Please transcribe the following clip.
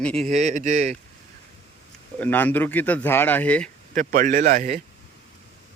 आणि हे जे नांदरुकीचं झाड आहे ते पडलेलं आहे.